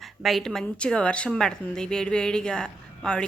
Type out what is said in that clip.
బయట మంచిగా వర్షం పడుతుంది, వేడివేడిగా మామిడి.